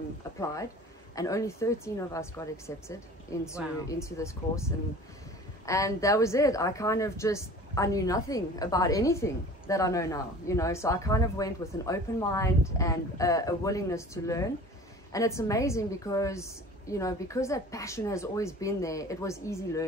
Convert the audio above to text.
Applied, and only 13 of us got accepted into this course, and that was it. I kind of just, I knew nothing about anything that I know now, you know, so I kind of went with an open mind and a willingness to learn. And it's amazing because, you know, because that passion has always been there, it was easy learning.